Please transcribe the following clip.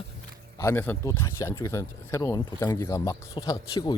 안에선 또 다시 안쪽에서는 새로운 도장지가 막 솟아치고.